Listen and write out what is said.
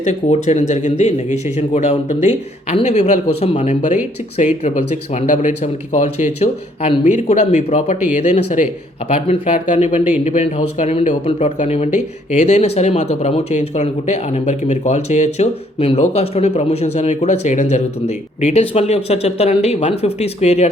అయితే కోట్ చేయడం జరిగింది. నెగోషియేషన్ కూడా ఉంటుంది. అన్ని వివరాల కోసం మా నెంబర్ 8686661887కి కాల్ చేయొచ్చు. అండ్ మీరు కూడా మీ ప్రాపర్టీ ఏదైనా సరే, అపార్ట్మెంట్ ఫ్లాట్ కానివ్వండి, ఇండిపెండెంట్ హౌస్ కానివ్వండి, ఓపెన్ ప్లాట్ కానివ్వండి, ఏదైనా సరే మాతో ప్రమోట్ చేయించుకోవాలనుకుంటే ఆ నెంబర్కి మీరు కాల్ చేయొచ్చు. మేము లో కాస్ట్లోనే ప్రమోషన్స్ అనేవి కూడా చేయడం జరుగుతుంది. డీటెయిల్స్ మళ్ళీ ఒకసారి చెప్తానండి. 150 స్క్వేర్.